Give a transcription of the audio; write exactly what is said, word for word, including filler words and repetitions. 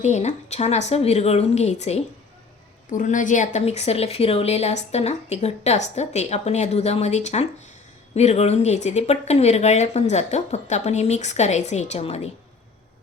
ते ना छान असं विरघळून घ्यायचं आहे. पूर्ण जे आता मिक्सरला फिरवलेलं असतं ना, ते घट्ट असतं, ते आपण या दुधामध्ये छान विरघळून घ्यायचे. ते पटकन विरघळलं पण जातं, फक्त आपण हे मिक्स करायचं याच्यामध्ये.